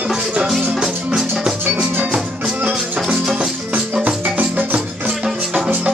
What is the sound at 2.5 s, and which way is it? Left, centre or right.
Music, right.